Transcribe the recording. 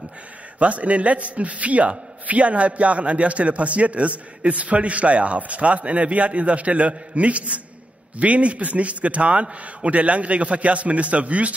Was in den letzten 4, 4,5 Jahren an der Stelle passiert ist, ist völlig schleierhaft. Straßen NRW hat an dieser Stelle nichts, wenig bis nichts getan und der langjährige Verkehrsminister Wüst